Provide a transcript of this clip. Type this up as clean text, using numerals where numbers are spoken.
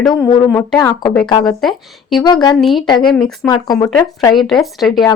2-3 ಮೊಟ್ಟೆ ಹಾಕೋಬೇಕಾಗತ್ತೆ. ಇವಾಗ ನೀಟಾಗಿ ಮಿಕ್ಸ್ ಮಾಡ್ಕೊಂಬಿಟ್ರೆ fried rice ready.